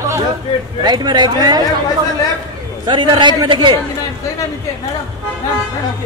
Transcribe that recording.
Right में, right में sir, इधर राइट में देखिए।